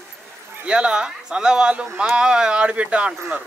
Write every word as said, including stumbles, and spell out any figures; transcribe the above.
ఇలా సందవాళ్ళు మా ఆడబిడ్డ అంటున్నారు.